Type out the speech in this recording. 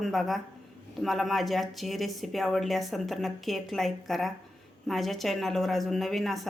बघा. तुम्हाला माझी आजची ही रेसिपी आवडली असेल तर नक्की एक लाईक करा. माझ्या चॅनलवर अजून नवीन असाल.